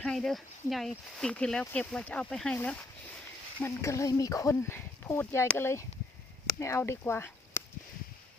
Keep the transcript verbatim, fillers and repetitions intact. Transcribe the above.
ให้เด้อยายปีที่แล้วเก็บไว้จะเอาไปให้แล้ว มันก็เลยมีคนพูดยายก็เลย ไม่เอาดีกว่า